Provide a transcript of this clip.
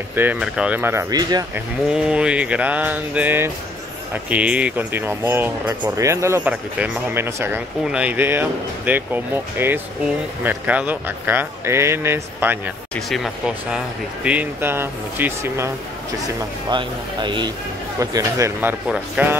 Este mercado de Maravilla es muy grande. Aquí continuamos recorriéndolo para que ustedes más o menos se hagan una idea de cómo es un mercado acá en España. Muchísimas cosas distintas, muchísimas, muchísimas vainas. Hay cuestiones del mar por acá.